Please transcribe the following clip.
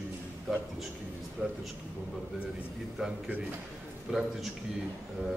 I taktički, i strateški bombarderi i tankeri, praktički.